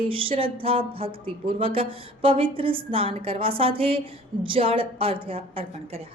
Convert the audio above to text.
શ્રદ્ધા ભક્તિપૂર્વક પવિત્ર સ્નાન કરવા સાથે જળ અર્ઘ્ય અર્પણ કર્યા.